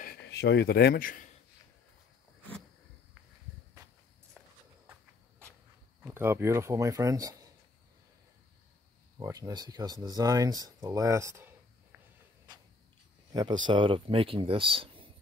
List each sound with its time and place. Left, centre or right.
0.0 s speech: left
4.4 s walk: centre
6.0 s speech: centre
9.2 s speech: centre
13.3 s speech: centre